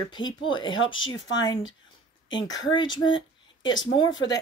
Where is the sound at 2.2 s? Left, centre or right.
Centre.